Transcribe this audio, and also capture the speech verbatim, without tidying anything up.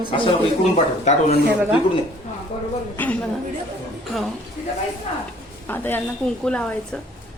असं इकडून पाठव, ताट ओलांडून. हे बघा. इकडून ये. हो, आता यांना कुंकू लावायचं.